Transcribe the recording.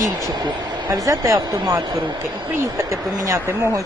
Стільчику, а взяти автомат в руки і приїхати поміняти мого.